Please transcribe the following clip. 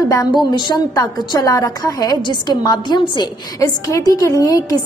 Bamboo mission तक चला रखा है, जिसके माध्यम से इस खेती के लिए।